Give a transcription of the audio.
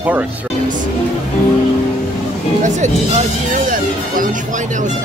Parks. Yes. That's it. Do you know that Loungefly now is